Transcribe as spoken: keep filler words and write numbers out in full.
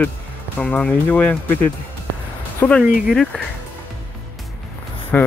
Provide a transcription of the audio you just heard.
Мынаның үйінде оянып кетеді. Содан не керек?